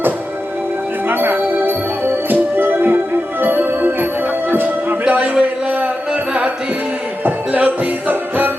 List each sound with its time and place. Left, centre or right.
1.0 s music: right
5.0 s a sound: right
7.6 s music: right